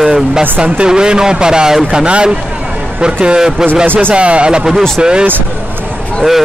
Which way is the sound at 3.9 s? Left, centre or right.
Right.